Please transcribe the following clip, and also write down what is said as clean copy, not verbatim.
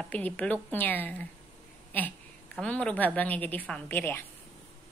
Tapi dipeluknya. Kamu merubah abangnya jadi vampir ya?